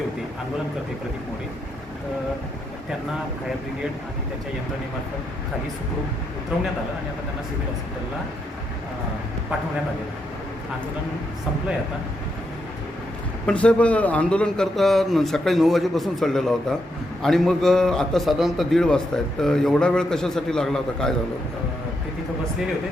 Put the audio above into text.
होते आंदोलनकर्ते प्रदीप मोरे, तर त्यांना फायर ब्रिगेड आणि त्याच्या यंत्रणेमार्फत खाली सुखरूप उतरवण्यात आलं आणि आता त्यांना सिव्हिल हॉस्पिटलला पाठवण्यात आलेलं आहे. आंदोलन संपलं आहे आता. पण साहेब, आंदोलन करता सकाळी 9 वाजेपासून चढलेला होता आणि मग आता साधारणतः 1:30 वाजता आहेत, तर एवढा वेळ कशासाठी लागला होता, काय झालं होतं? ते तिथं बसलेले होते.